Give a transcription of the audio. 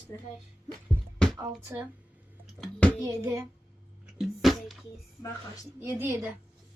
5, 6, 7, 8. Ben kaçtım. 7 7.